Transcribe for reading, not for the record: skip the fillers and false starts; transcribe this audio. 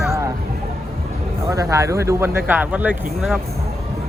เราก็จะถ่ายดูให้ดูบรรยากาศวัดไร่ขิงนะครับ